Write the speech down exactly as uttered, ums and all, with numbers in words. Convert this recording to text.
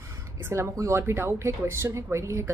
इसके अलावा कोई और भी डाउट है, क्वेश्चन है, क्वेरी है।